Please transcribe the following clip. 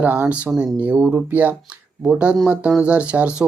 890 રૂપિયા, બોટાદમાં 3400.